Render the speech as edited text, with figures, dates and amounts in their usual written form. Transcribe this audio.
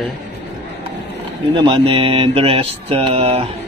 Yun naman, and the rest,